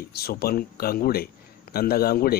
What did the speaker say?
Sopan Gangude, Nanda Gangude.